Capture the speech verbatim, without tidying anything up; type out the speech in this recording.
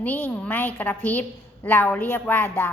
นิ่งไม่กระพริบ เราเรียกว่าดาว